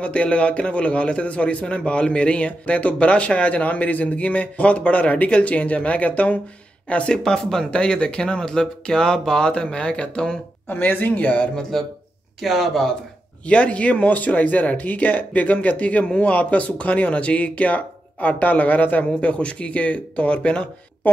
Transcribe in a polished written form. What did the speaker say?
तेल लगा के ना वो लगा लेते थे। सॉरी इसमें ना बाल मेरे ही हैं। तो ब्रश आया जनाब मेरी ज़िंदगी में, बहुत बड़ा रेडिकल चेंज है। मैं कहता हूँ ऐसे पफ बनता है, ये देखें ना, मतलब क्या बात है। मैं कहता हूँ अमेजिंग यार, मतलब क्या बात है यार। ये मॉइस्चराइज़र है, ठीक है। बेगम कहती है कि मुंह आपका सूखा नहीं होना चाहिए, क्या आटा लगा रहता है मुंह पे खुश्की के तौर पे ना।